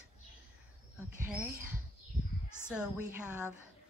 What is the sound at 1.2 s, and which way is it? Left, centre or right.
Speech, centre.